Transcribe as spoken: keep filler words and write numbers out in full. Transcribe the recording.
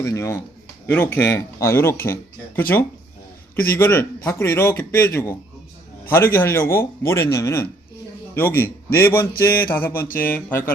거든요. 요렇게, 아, 요렇게. 그죠? 그래서 이거를 밖으로 이렇게 빼주고 바르게 하려고 뭘 했냐면은 여기 네 번째, 다섯 번째 발가락.